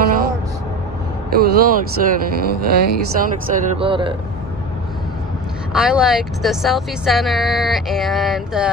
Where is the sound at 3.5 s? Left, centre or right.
Centre.